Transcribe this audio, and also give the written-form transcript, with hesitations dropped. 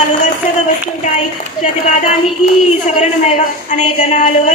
వరుసగా వస్తుంటాయి. ప్రతి పాదానికి సవరణమైన అనేక నాలుగు.